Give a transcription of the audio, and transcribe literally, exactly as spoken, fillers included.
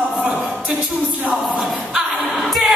To choose love. I dare.